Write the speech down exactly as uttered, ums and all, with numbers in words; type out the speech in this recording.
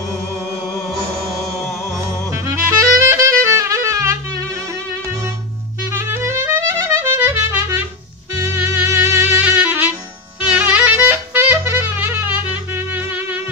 (no speech)